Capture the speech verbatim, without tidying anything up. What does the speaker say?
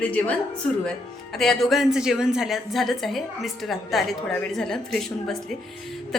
जेवण सुरू आहे. आता या दोघांचं जेवण झाल्या झालंच आहे. मिस्टर आत्ता आले, थोडा वेळ झाला, फ्रेश होऊन बसले. तर.